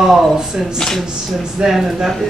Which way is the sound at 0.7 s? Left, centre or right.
Centre.